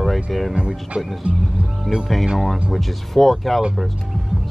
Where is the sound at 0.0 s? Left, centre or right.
Centre.